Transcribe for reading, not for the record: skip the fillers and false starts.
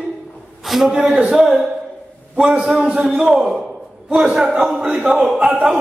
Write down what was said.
Y no tiene que ser, puede ser un servidor, puede ser hasta un predicador, hasta un